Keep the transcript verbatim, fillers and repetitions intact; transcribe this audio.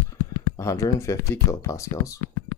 a hundred fifty kilopascals.